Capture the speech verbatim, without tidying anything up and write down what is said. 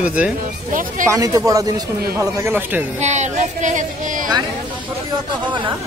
পানিতে পড়া জিনিস কোনোদিন ভালো থাকে, নষ্ট হয়ে যাবে। হ্যাঁ, নষ্ট হয়ে যাবে। হবে না।